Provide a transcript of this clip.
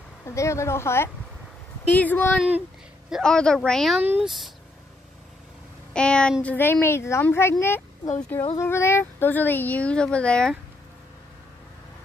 Their little hut. These ones are the rams, and they made them pregnant. Those girls over there. Those are the ewes over there.